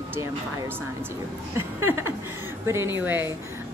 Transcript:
Damn fire signs, you. But anyway,